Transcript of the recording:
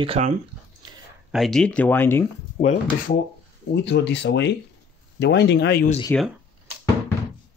Come, I did the winding. Well, before we throw this away, the winding I use here.